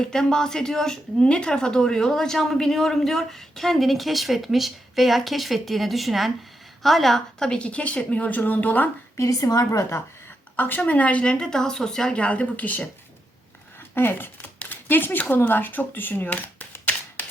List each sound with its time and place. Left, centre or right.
0.0 s speech: centre; by 8.9 s left
9.1 s a woman's voice: left
10.8 s speech: left
13.9 s speech: left